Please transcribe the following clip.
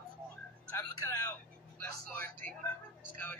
Time to cut out. Bless Lord, take. Let's go.